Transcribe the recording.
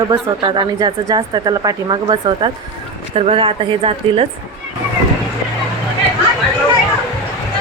बसवतात आणि ज्याचं जास्त आहे त्याला पाठीमागं बसवतात. तर बघा, आता हे जातीलच.